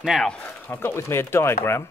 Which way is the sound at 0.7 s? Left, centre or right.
Left.